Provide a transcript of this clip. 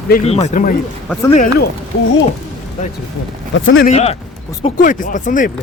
Тримай, тримай. Пацани, алло, ого! Дай телефон. Пацани, не успокойтесь, пацани, блядь.